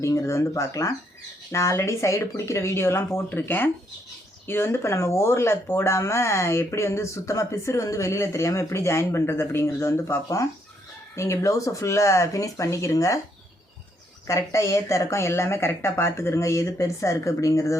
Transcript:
அப்படிங்கிறத வந்து பார்க்கலாம். நான் ஆல்ரெடி சைடு பிடிக்கிற வீடியோலாம் போட்டிருக்கேன். இது வந்து இப்போ நம்ம ஓவர்லாக் போடாமல் எப்படி வந்து சுத்தமாக பிசுறு வந்து வெளியில் தெரியாமல் எப்படி ஜாயின் பண்ணுறது அப்படிங்கிறத வந்து பார்ப்போம். நீங்கள் ப்ளவுஸை ஃபுல்லாக ஃபினிஷ் பண்ணிக்கிறங்க. கரெக்டாக ஏற்ற இறக்கம் எல்லாமே கரெக்டாக பார்த்துக்கிறங்க. எது பெருசாக இருக்குது அப்படிங்கிறத.